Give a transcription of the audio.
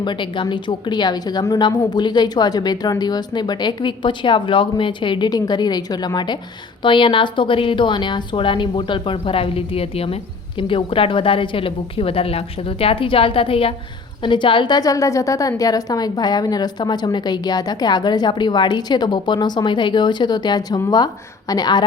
But એક ગામની ચોકડી આવી છે. ગામનું નામ હું ભૂલી ગઈ છું આજે 2-3 દિવસ નહીં, બટ એક વીક પછી આ વ્લોગ મેં છે એડિટિંગ કરી રહી છું એટલા માટે. તો અહીંયા નાસ્તો કરી લીધો અને આ સોડાની બોટલ પણ ભરાવી લીધી હતી અમે, કેમ કે ઉકળાટ વધારે છે એટલે ભૂખી વધારે લાગશે. તો ત્યાંથી ચાલતા થઈ ગયા અને ચાલતા ચાલતા જતા હતા ને ત્યાં રસ્તામાં એક ભાઈ આવીને રસ્તામાં જ અમને કહી ગયા હતા કે આગળ જ આપણી વાડી છે, તો બપોરનો સમય થઈ ગયો છે, તો ત્યાં જમવા અને આરામ.